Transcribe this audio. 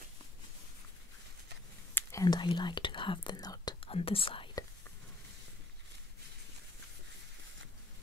And I like to have the note on the side.